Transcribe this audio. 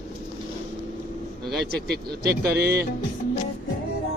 Guys, check check check करें।